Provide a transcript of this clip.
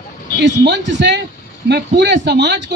इस मंच से मैं पूरे समाज को।